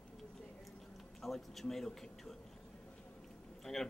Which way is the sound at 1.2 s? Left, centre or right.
Centre.